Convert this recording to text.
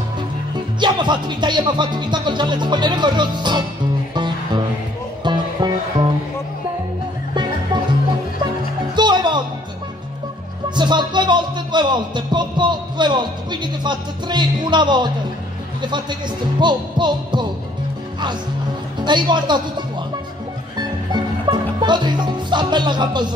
Io mi fatto vita, io mi fatto vita col gialletto, con nero e col rosso. Due volte. Si fa due volte, due volte, po, po, due volte. Quindi ti fate tre una volta. Ti fate questo po, po, po. Ah, e io guardo tutto quanto. Ma sta bella cammisa.